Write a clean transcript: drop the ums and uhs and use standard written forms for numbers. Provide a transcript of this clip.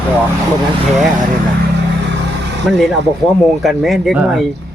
ออกคนนั้นแพ้อะไรนะ มันเล่นเอาบักหัวโมงกันแม่นเด็กน้อย